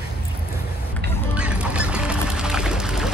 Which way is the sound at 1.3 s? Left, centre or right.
Centre.